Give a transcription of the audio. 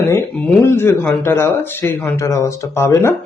মূল যে ঘন্টার আওয়াজ সেই ঘন্টার আওয়াজটা পাবে না।